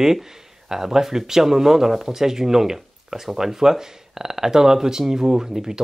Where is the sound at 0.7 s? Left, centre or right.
Centre.